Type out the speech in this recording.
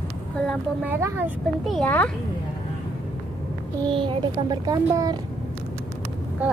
Kalau lampu merah harus berhenti ya. Iya. Nih ada gambar-gambar. Kalau